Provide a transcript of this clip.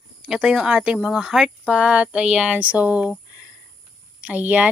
Ito yung ating mga heart pot. Ayan, so, ayan.